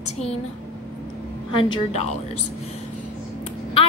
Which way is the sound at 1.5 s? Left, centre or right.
Left.